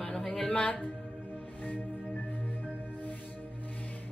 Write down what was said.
Manos en el mat.